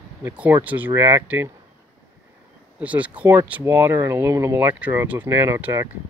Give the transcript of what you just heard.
The quartz is reacting. This is quartz, water, and aluminum electrodes with Nanotec.